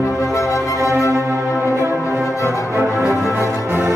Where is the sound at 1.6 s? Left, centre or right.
Right.